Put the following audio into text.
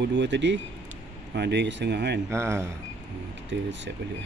Dua tadi, ha, RM2.50 kan. Ha. Kita set balik.